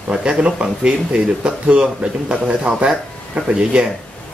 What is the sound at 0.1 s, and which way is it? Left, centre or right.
Speech, centre.